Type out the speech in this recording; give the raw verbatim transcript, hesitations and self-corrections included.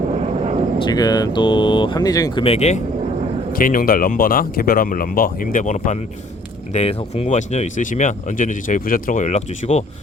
지금 또 합리적인 금액에 개인 용달 넘버나 개별 화물 넘버, 임대 번호판 대해서 궁금하신 점 있으시면 언제든지 저희 부자트럭 연락 주시고.